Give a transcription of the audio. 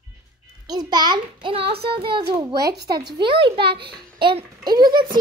Is bad, and also there's a witch that's really bad, and if you could see.